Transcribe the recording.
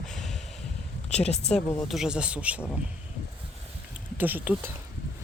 Через це було дуже засушливо. Тож тут.